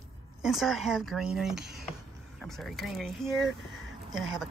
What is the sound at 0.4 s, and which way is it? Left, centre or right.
Speech, centre.